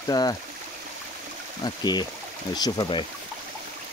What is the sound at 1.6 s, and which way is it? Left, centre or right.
Speech, centre.